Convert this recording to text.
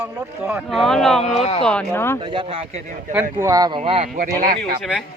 รถก่อน อ๋อลองรถก่อนเนาะ ระยะทางแค่นี้มันจะ เพื่อนกลัวแบบว่ากลัวได้ลากกลับ ใช่ไหม